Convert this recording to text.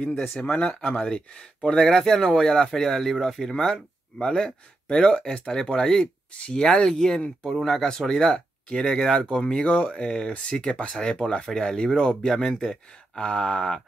Fin de semana a Madrid. Por desgracia no voy a la Feria del Libro a firmar, ¿vale? Pero estaré por allí. Si alguien, por una casualidad, quiere quedar conmigo, sí que pasaré por la Feria del Libro, obviamente a